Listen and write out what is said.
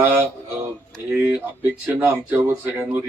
हे अपेक्षेनं आमच्यावर सगळ्यांवर.